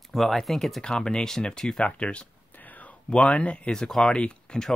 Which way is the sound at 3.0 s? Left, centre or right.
Left.